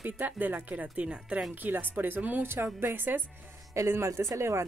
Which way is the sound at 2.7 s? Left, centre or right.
Right.